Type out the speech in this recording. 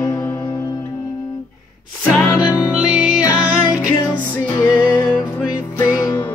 Suddenly I can see everything.